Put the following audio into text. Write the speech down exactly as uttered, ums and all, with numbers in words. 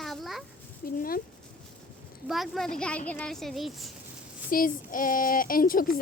Abla? Bilmem. Bakmadık arkadaşlar hiç. Siz eee, en çok